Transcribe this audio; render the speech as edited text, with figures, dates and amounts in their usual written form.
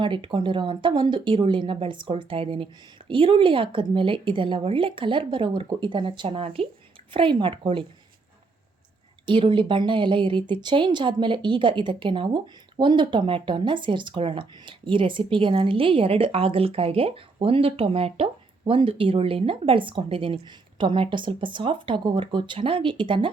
ಮಾಡಿಟ್ಕೊಂಡಿರೋ ಅಂಥ ಒಂದು ಈರುಳ್ಳಿನ ಬಳಸ್ಕೊಳ್ತಾ ಇದ್ದೀನಿ. ಈರುಳ್ಳಿ ಹಾಕಿದ್ಮೇಲೆ ಇದೆಲ್ಲ ಒಳ್ಳೆ ಕಲರ್ ಬರೋವರೆಗೂ ಇದನ್ನು ಚೆನ್ನಾಗಿ ಫ್ರೈ ಮಾಡ್ಕೊಳ್ಳಿ. ಈರುಳ್ಳಿ ಬಣ್ಣ ಎಲ್ಲ ಈ ರೀತಿ ಚೇಂಜ್ ಆದಮೇಲೆ ಈಗ ಇದಕ್ಕೆ ನಾವು ಒಂದು ಟೊಮ್ಯಾಟೊನ ಸೇರಿಸ್ಕೊಳ್ಳೋಣ. ಈ ರೆಸಿಪಿಗೆ ನಾನಿಲ್ಲಿ 2 ಹಾಗಲಕಾಯಿಗೆ ಒಂದು ಟೊಮ್ಯಾಟೊ, ಒಂದು ಈರುಳ್ಳಿನ ಬಳಸ್ಕೊಂಡಿದ್ದೀನಿ. ಟೊಮ್ಯಾಟೊ ಸ್ವಲ್ಪ ಸಾಫ್ಟ್ ಆಗೋವರೆಗೂ ಚೆನ್ನಾಗಿ ಇದನ್ನು.